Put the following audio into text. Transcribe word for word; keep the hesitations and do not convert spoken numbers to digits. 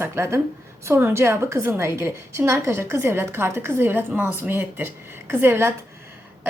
Sakladım. Sorunun cevabı kızınla ilgili. Şimdi arkadaşlar, kız evlat kartı, kız evlat masumiyettir. Kız evlat.